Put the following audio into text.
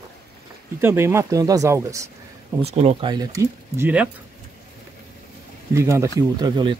E também matando as algas. Vamos colocar ele aqui direto, ligando aqui o ultravioleta.